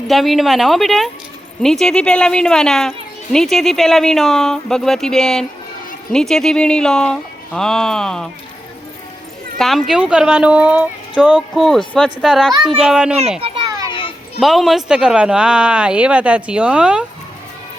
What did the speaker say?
બધા વીણવાના હો બેટા. નીચેથી પહેલાં વીણવાના. નીચેથી પહેલાં વીણો ભગવતીબેન, નીચેથી વીણી લો. હા, કામ કેવું કરવાનું? ચોખ્ખું, સ્વચ્છતા રાખતું જવાનું ને બહુ મસ્ત કરવાનું. હા, એ વાત સાચી હો.